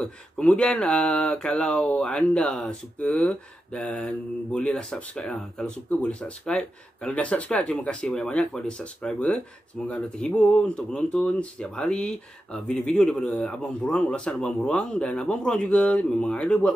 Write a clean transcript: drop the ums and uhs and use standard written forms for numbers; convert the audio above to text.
Kemudian kalau anda suka dan bolehlah subscribe lah. Kalau suka boleh subscribe. Kalau dah subscribe, terima kasih banyak-banyak kepada subscriber. Semoga anda terhibur untuk menonton setiap hari video-video daripada Abang Beruang, ulasan Abang Beruang. Dan Abang Beruang juga memang ada buat.